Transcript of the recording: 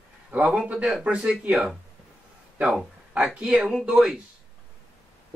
Agora vamos por esse aqui, ó. Então, aqui é 1, 2.